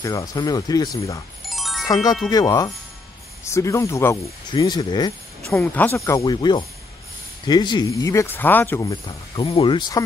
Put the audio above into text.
제가 설명을 드리겠습니다. 상가 2개와 3룸 2가구, 주인세대 총 5가구이고요. 대지 204제곱미터, 건물